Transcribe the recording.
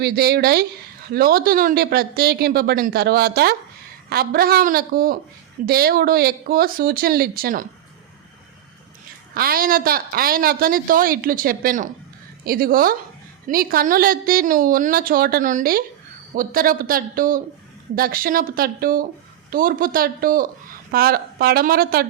విధేయుడై లోతు నుండి ప్రత్యేకింపబడిన తర్వాత అబ్రహామునకు దేవుడు ఎక్కువ సూచనలు ఇచ్చెను. ఆయన అతనితో ఇట్లు చెప్పెను, ఇదిగో నీ కన్నులెత్తి నువ్వు ఉన్న చోట నుండి ఉత్తరపు తట్టు, దక్షిణపు తట్టు, తూర్పు తట్టు, పడమర తట్టు.